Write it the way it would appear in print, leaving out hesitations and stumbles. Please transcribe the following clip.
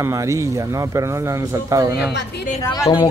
Amarilla, no, pero no le han resaltado nada. Como